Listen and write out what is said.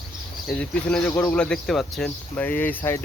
এই যে পিছনে যে গরুগুলো দেখতে পাচ্ছেন বা এই সাইডে।